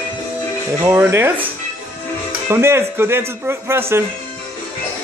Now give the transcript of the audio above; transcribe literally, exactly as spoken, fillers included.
Can you come over and dance? Come dance. Go dance with Preston.